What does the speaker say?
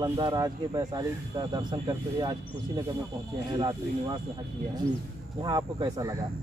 नालंदा, राजगीर, वैशाली का दर्शन करते हुए आज कुशीनगर में पहुंचे हैं, रात्रि निवास यहाँ किए हैं। यहाँ आपको कैसा लगा?